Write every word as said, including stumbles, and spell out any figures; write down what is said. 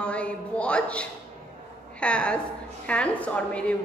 My watch has hands, और मेरे।